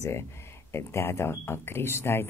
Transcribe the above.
Tehát a kristályt.